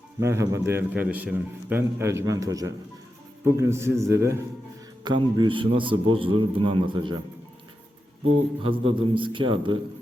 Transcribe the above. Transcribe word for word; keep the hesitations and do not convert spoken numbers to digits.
Merhaba değerli kardeşlerim, ben Ercüment Hoca. Bugün sizlere kan büyüsü nasıl bozulur bunu anlatacağım. Bu hazırladığımız kağıdı